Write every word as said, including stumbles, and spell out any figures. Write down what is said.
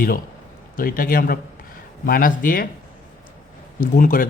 Zero. তো এটাকে আমরা মাইনাস দিয়ে গুণ করে।